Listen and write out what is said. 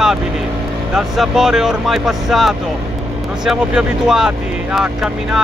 Dal sapore ormai passato, non siamo più abituati a camminare.